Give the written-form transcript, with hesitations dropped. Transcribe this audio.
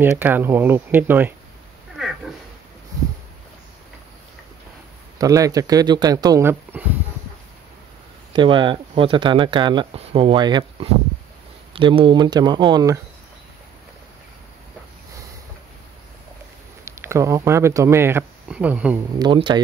มีอาการห่วงลูกนิดหน่อย ตอนแรกจะเกิดอยู่กลางต้งครับ แต่ว่าพอสถานการณ์ละบ่ไหวครับ เดี๋ยวหมู่มันจะมาอ้อนนะ ก็ออกมาเป็นตัวแม่ครับ อื้อหือ โดนใจ